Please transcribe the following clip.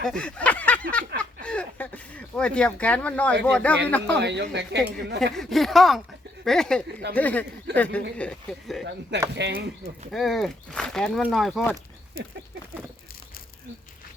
โอ้ยเทียบแขนมันน้อยโพดเด้อพี่น้อง ยกแต่แข้งขึ้นมา พี่น้องเป้ ตำแต่แข้ง เออแขนมันน้อยโพด